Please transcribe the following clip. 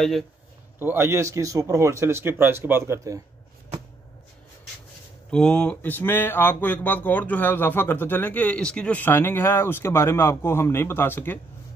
ये तो आइए इसकी सुपर होलसेल इसकी प्राइस की बात करते हैं। तो इसमें आपको एक बात को और जो है इजाफा करते चलें कि इसकी जो शाइनिंग है उसके बारे में आपको हम नहीं बता सके।